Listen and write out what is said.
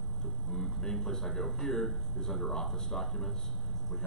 The main place I go here is under Office Documents. We